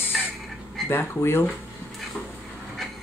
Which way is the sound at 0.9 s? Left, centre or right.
Left.